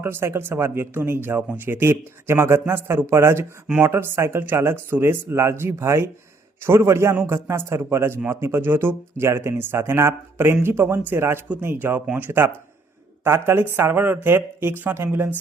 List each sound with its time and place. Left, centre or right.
0.0 s speech: right